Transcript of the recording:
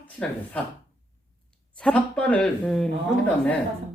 삿이라 그래요. 삿. 삿? 삿발을 여기다 매.